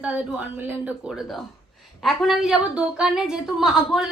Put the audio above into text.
তাদের 1 মিলিয়নটা করে দাও। এখন আমি যাব দোকানে, যেহেতু মা বলল।